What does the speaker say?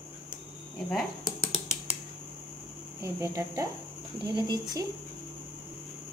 এবার এই ব্যাটারটা ঢেলে দিচ্ছি।